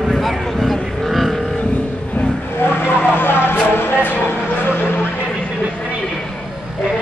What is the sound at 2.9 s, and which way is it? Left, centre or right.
Vehicle, left.